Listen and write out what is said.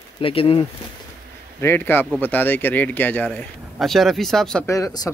लेकिन रेट का आपको बता दें कि रेट क्या जा रहा है। अच्छा रफ़ी साहब, सबसे।